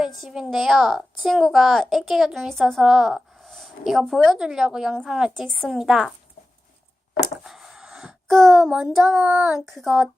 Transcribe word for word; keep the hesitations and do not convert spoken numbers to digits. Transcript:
집인데요. 친구가 애기가 좀 있어서 이거 보여주려고 영상을 찍습니다. 그 먼저는 그거.